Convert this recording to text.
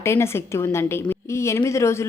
శక్తి ఉందండి. ఈ 8 రోజులు.